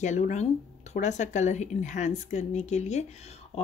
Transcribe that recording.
Yellow रंग थोड़ा सा कलर इन्हेंस करने के लिए।